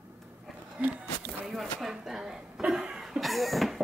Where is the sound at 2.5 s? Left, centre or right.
Right.